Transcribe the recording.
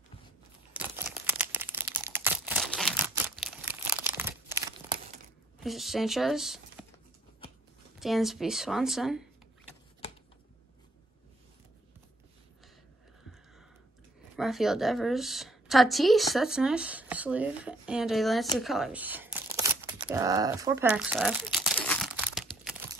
Here's Sanchez. Dansby Swanson. Rafael Devers. Tatis, that's nice. Sleeve. And a Lance McCullers. Got 4 packs left.